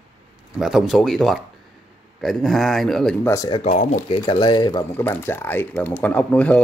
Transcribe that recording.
và thông số kỹ thuật. Cái thứ hai nữa là chúng ta sẽ có một cái cà lê và một cái bàn chải và một con ốc nối hơi.